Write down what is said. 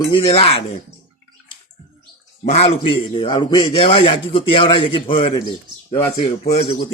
ມີເວລານີ້ ມາຫາລູກພີ່ນີ້ ວ່າລູກພີ່ ແຕ່ວ່າຢາກกินก๋วยเตี๋ยวนะ อยากกินเฟอนี่ แต่ว่าซื้อเฟอซื้อก๋วยเ